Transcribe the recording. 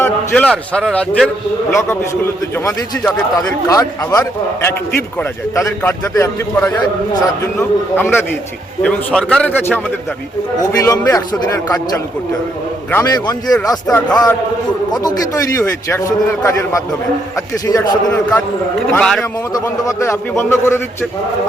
জেলার সারা রাজ্যের ব্লক অফিসগুলোতে জমা দিয়েছি, যাতে তাদের কার্ড আবার অ্যাক্টিভ করা যায়, তাদের কার্ড যাতে অ্যাক্টিভ করা যায় তার জন্য আমরা দিয়েছি। এবং সরকারের কাছে আমাদের দাবি, অবিলম্বে 100 দিনের কাজ চালু করতে হবে। গ্রামে গঞ্জের রাস্তাঘাট পুকুর কত কি তৈরি হয়েছে 100 দিনের কাজের মাধ্যমে। আজকে সেই 100 দিনের কাজ মাননীয় মমতা বন্দ্যোপাধ্যায় আপনি বন্ধ করে দিচ্ছেন।